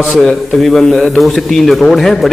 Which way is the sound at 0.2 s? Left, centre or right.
Centre.